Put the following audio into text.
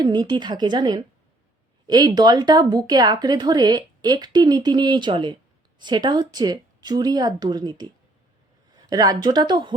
নীতি থাকে জানেন? এই দলটা বুকে আঁকড়ে ধরে একটি নীতি নিয়েই চলে, সেটা হচ্ছে চুরি আর দুর্নীতি। রাজ্যটা তো।